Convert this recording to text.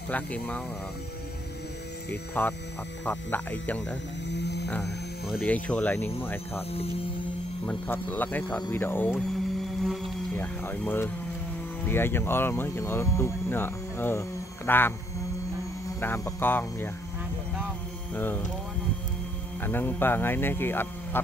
ខ្លះគេមកគេថតអត់ថតដាក់អីចឹងទៅអាមើលឌីឯងចូលឡើងនេះមកឲ្យថតតិចមិនថតស្លឹកទេថតវីដេអូយ៉ាឲ្យមើលឌីឯងចង្អុលមើលចង្អុលទូកនេះអឺក្តាមក្តាមបកងយ៉ាអឺអាហ្នឹងបើថ្ងៃនេះគេអត់។